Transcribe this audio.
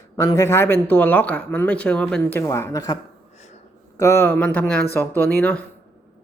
มันคล้ายๆเป็นตัวล็อกอ่ะ มันไม่เชิงว่าเป็นจังหวะนะครับ ก็มันทำงาน 2 ตัวนี้เนาะ